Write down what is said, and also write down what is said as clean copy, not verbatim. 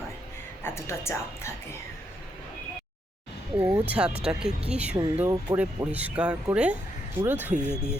হয়, এতটা চাপ থাকে। ও ছাদটাকে কি সুন্দর করে পরিষ্কার করে পুরো ধুইয়ে দিয়েছে।